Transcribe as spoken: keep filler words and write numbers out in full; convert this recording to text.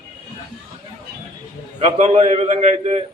గతంలో ఏ విధంగా అయితే.